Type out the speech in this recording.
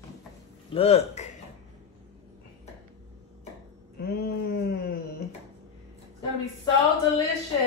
Look. It's gonna be so delicious.